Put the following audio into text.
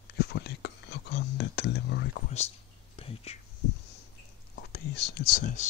If we look on the delivery request page of peace, it says.